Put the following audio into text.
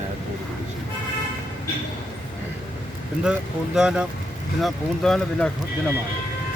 ഇന്ന് പൂന്താന ദിനമാണ്.